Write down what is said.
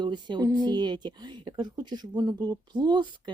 Оці. Я кажу, хочу, щоб воно було плоске.